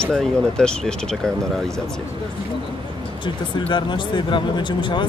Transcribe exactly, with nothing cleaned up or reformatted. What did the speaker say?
I one też jeszcze czekają na realizację. Czyli ta solidarność tej bramy będzie musiała